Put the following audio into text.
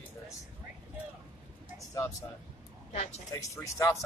Stop sign. Gotcha. Takes three stop signs.